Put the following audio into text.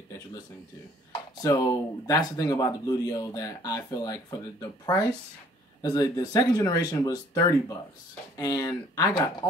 That you're listening to. So that's the thing about the Bluedio that I feel like for the price, because the second generation was 30 bucks, and I got